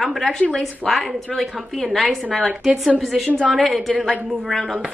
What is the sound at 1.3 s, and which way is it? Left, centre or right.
Speech, centre.